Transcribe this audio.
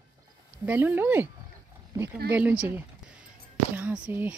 Balloon लोगे? देखो balloon चाहिए। यहाँ से।